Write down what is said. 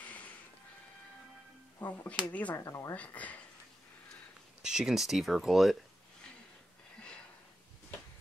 Well, okay, these aren't gonna work. She can Steve Urkel it.